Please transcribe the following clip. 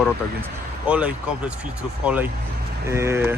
Tak więc olej, komplet filtrów, olej.